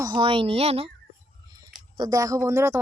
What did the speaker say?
হয়নি জানো। তো দেখো বন্ধুরা।